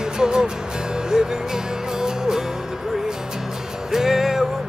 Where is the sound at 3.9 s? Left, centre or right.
Centre.